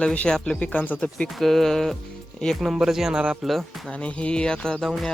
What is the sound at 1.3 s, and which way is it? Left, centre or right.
Speech, centre.